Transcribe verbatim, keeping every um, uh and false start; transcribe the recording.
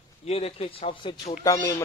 ये देखिए सबसे छोटा मेमना।